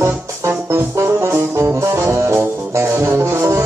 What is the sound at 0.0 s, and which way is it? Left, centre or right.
Music, right.